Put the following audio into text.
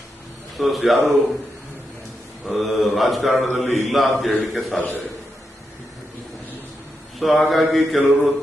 So ಯಾರು ರಾಜಕಾರಣದಲ್ಲಿ ಇಲ್ಲ ಅಂತ ಹೇಳಲಿಕ್ಕೆ ಸಾಧ್ಯ ಇಲ್ಲ. ಸೊ ಹಾಗಾಗಿ ಕೆಲವರು.